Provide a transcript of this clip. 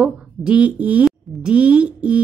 D E D E।